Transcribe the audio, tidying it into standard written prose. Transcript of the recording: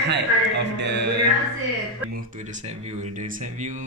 Height of the move to the side view. The side view.